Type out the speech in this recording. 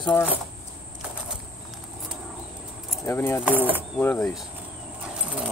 Are? You have any idea what are these?